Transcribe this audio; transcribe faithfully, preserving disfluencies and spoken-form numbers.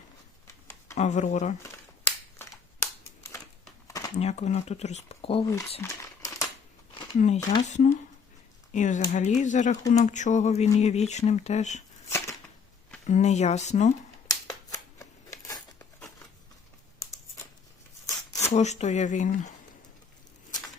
Аврора. Як воно тут розпаковується, неясно. І взагалі за рахунок чого він є вічним, теж неясно. Коштує він.